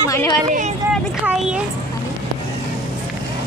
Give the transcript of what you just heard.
आने वाले हैं। जरा दिखाइए।